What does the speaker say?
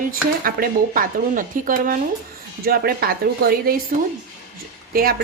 છે. આપણે બહુ પાતળું નથી કરવાનું. જો આપણે પાતળું કરી દઈશું તે આપણે.